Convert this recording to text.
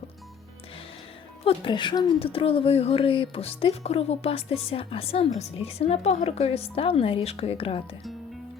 От прийшов він до Тролової гори, пустив корову пастися, а сам розлігся на пагоркові, став на ріжкові грати.